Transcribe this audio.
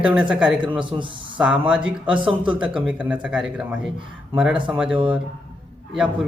हटवण्याचा कार्यक्रम नसून सामाजिक असमतोलता कमी करण्याचा कार्यक्रम आहे. मराठा समाजावर यापूर्वी.